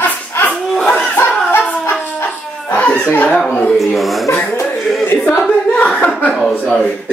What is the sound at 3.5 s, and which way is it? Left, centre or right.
Speech, centre.